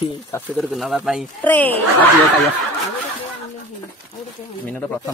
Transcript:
ଶାଶୁଘରକୁ ନେବା ପାଇଁ। ମିନୁ ତ ପ୍ରଥମ।